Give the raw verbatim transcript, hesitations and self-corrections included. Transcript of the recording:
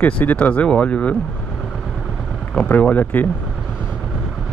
Esqueci de trazer o óleo, viu? Comprei o óleo aqui.